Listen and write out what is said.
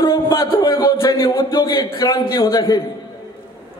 रूपमा तपाईँको चाहिँ नि औद्योगिक क्रान्ति हुँदाखेरि।